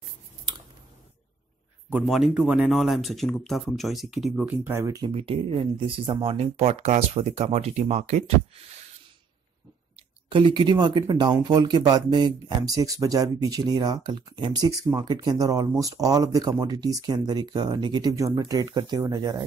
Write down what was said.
Good morning to one and all. I am Sachin Gupta from Choice Equity Broking Private Limited and this is the morning podcast for the commodity market. कल equity market में downfall के बाद में MCX बाजार भी पीछे नहीं रहा। कल एमसीएक्स मार्केट के अंदर almost all of the commodities के अंदर एक नेगेटिव जोन में ट्रेड करते हुए नजर आए।